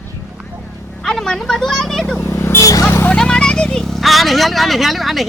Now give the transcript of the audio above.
અને મને બધું આલી દીધું, મને ખોટે મારા દીધી. આ નહીં આલ્યું, આ નહીં આલ્યું, આ નહીં.